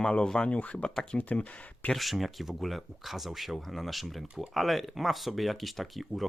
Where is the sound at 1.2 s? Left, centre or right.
Left.